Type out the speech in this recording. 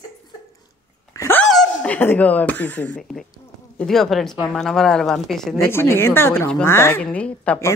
అదిగో పంపేసింది. ఇదిగో ఫ్రెండ్స్, మా మనవరాలు పంపేసింది. మళ్ళీ తాగింది తప్ప.